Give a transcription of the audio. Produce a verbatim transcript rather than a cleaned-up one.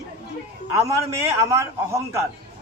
আমার মেয়ে আমার অহংকার।